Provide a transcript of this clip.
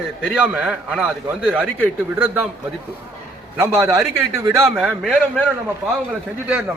தெரியாம, ஆனா அதுக்கு வந்து அறிக்கையிட்டு விடுறது தான் மதிப்பு. நம்ம அதை அறிக்கையிட்டு விடாம மேலும் மேலும் நம்ம பாவங்களை செஞ்சுட்டே இருந்தோம்.